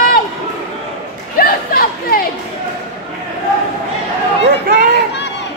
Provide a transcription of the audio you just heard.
Do something! Work up!